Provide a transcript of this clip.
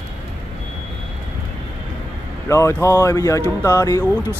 Rồi thôi, bây giờ chúng ta đi uống chút.